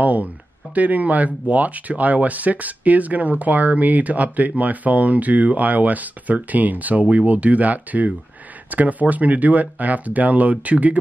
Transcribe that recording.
Phone. Updating my watch to iOS 6 is going to require me to update my phone to iOS 13, so we will do that too. It's going to force me to do it. I have to download 2 GB.